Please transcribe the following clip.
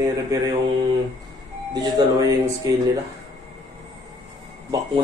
Repair yung digital weighing scale nila. Back muna.